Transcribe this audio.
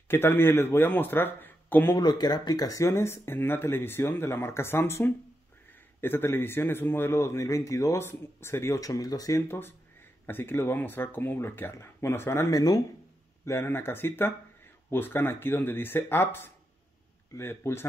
¿Qué tal? Miren, les voy a mostrar cómo bloquear aplicaciones en una televisión de la marca Samsung. Esta televisión es un modelo 2022, serie 8200, así que les voy a mostrar cómo bloquearla. Bueno, se van al menú, le dan en la casita, buscan aquí donde dice Apps, le pulsan.